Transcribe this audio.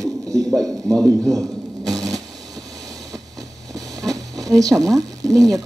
Dịch bệnh mà bình thường. Đời sống á, mình nhớ.